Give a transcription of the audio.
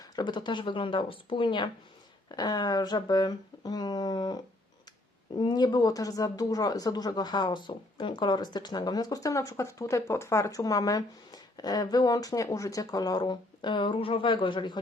Żeby to też wyglądało spójnie, żeby nie było też za dużego chaosu kolorystycznego. W związku z tym na przykład tutaj po otwarciu mamy wyłącznie użycie koloru różowego, jeżeli chodzi